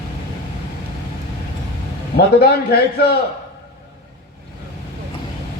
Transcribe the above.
मतदान घ्यायचं.